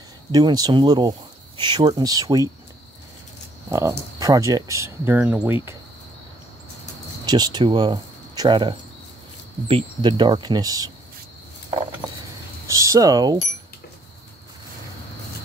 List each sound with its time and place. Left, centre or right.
0.3 s speech: centre
3.7 s speech: centre
7.2 s speech: centre
12.6 s speech: centre